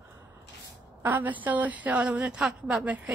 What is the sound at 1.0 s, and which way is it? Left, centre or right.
A woman's voice, right.